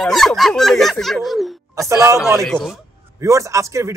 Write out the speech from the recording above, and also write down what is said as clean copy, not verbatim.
আমি সব ভুলে গেছি। আসসালামু আলাইকুম ভিউয়ার্স, আজকের।